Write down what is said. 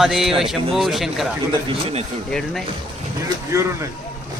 దేవ శంభో శంకర. ఏడున్నాయి? ప్యూర్ ఉన్నాయి.